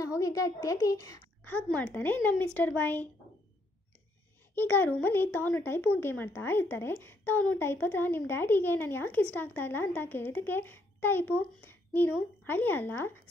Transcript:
ಹೋಗಿ ಗಟ್ಟಿಯಾಗಿ ಹಗ್ ಮಾಡ್ತಾನೆ ನಮ್ಮ ಮಿಸ್ಟರ್ ಬಾಯ್. ಈಗ ರೂಮಲ್ಲಿ ತಾನು ಟೈಪು ಗೇಮ್ ಆಡ್ತಾ ಇರ್ತಾರೆ. ತಾನು ಟೈಪ್ ಹತ್ರ ನಿಮ್ಮ ಡ್ಯಾಡಿಗೆ ನಾನು ಯಾಕೆ ಇಷ್ಟ ಆಗ್ತಾ ಇಲ್ಲ ಅಂತ ಕೇಳಿದ್ದಕ್ಕೆ ಟೈಪು, ನೀನು ಹಳಿಯ ಅಲ್ಲ.